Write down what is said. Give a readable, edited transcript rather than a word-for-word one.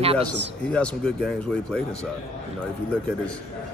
He has some good games where he played inside. You know, if you look at his